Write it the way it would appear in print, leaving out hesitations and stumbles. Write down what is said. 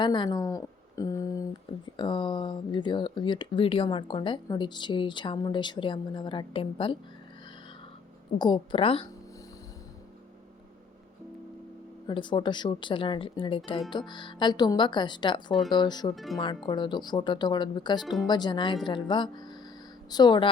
ನಾನು ವಿಡಿಯೋ ಮಾಡಿಕೊಂಡೆ. ನೋಡಿ, ಶ್ರೀ ಚಾಮುಂಡೇಶ್ವರಿ ಅಮ್ಮನವರ ಟೆಂಪಲ್ ಗೋಪುರ ನೋಡಿ. ಫೋಟೋ ಶೂಟ್ಸ್ ಎಲ್ಲ ನಡೀತಾ ಇತ್ತು ಅಲ್ಲಿ. ತುಂಬ ಕಷ್ಟ ಫೋಟೋ ಶೂಟ್ ಮಾಡ್ಕೊಳ್ಳೋದು, ಫೋಟೋ ತೊಗೊಳ್ಳೋದು, because ತುಂಬ ಜನ ಇದ್ರಲ್ವಾ. ಸೊ.